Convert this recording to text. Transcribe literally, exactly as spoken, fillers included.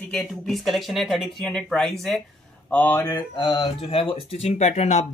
ठीक है, to piece collection है, thirty three hundred price है। और जो है वो स्टिचिंग पैटर्न आप।